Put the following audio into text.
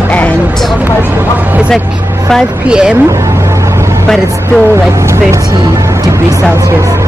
And it's like 5 p.m. but it's still like 30 degrees Celsius.